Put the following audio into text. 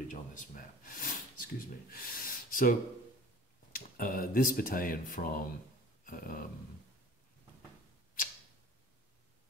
On this map. Excuse me. So this battalion from